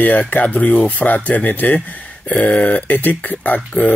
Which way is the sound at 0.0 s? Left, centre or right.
Left.